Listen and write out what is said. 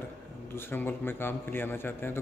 दूसरे मुल्क में काम के लिए आना चाहते हैं तो।